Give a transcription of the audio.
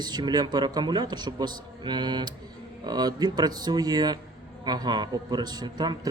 мА акумулятор, щоб у вас він працює. Ага, Operation там.